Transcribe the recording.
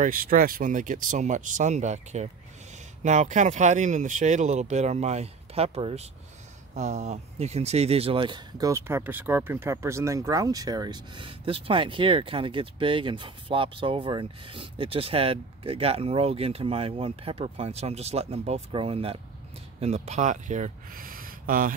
Very stressed when they get so much sun back here. Now, kind of hiding in the shade a little bit are my peppers. You can see these are like ghost peppers, scorpion peppers, and then groundcherries. This plant here kind of gets big and flops over, and it just had gotten rogue into my one pepper plant, so I'm just letting them both grow in the pot here.